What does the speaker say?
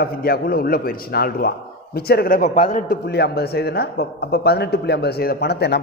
Of இந்தியாவுக்குள்ளே உள்ளே போயிடுச்சு 4 ரூபா. மிச்சம் இருக்கிற இப்போ 18.50%னா இப்போ அப்போ 18.50% பணத்தை என்ன